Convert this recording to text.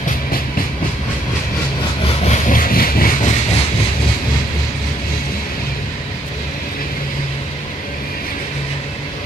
(no speech)